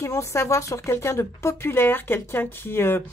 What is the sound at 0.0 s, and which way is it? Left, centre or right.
A woman's voice, left.